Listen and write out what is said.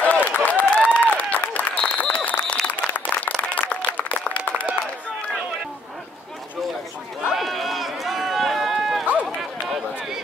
Oh, that's good.